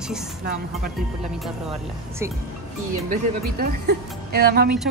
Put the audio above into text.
Cheese. La vamos a partir por la mitad a probarla. Sí. Y en vez de papita, edamame.